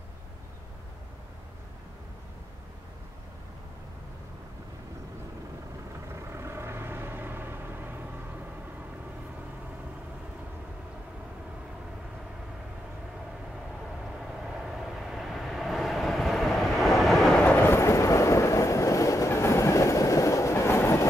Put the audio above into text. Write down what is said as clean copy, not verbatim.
(no speech)